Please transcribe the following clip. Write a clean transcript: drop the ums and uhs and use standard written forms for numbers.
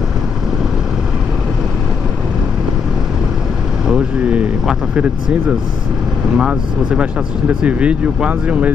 Hoje, quarta-feira de cinzas, mas você vai estar assistindo esse vídeo quase um mês.